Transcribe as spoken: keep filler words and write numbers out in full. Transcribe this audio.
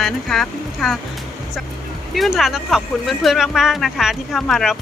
นะคะพี่มณฑา พี่มณฑาต้องขอบคุณเพื่อนๆมากๆนะคะ ที่เข้ามารับ